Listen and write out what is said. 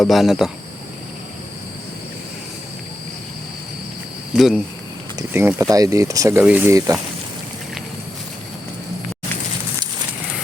Baba na to. Dun. Titingin pa tayo dito sa gawi dito.